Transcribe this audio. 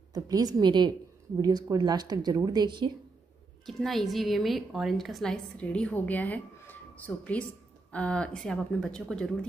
तो प्लीज़ मेरे वीडियोस को लास्ट तक ज़रूर देखिए। कितना इजी वे में ऑरेंज का स्लाइस रेडी हो गया है। सो प्लीज़ इसे आप अपने बच्चों को ज़रूर।